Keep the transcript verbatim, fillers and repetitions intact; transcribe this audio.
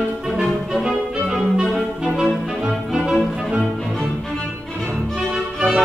(no speech)